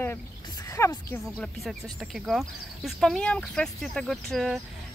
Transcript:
To jest chamskie w ogóle pisać coś takiego. Już pomijam kwestię tego, czy